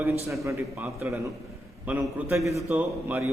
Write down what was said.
అప్పగించినటువంటి పాత్రలను మనం కృతజ్ఞతతో మరియు.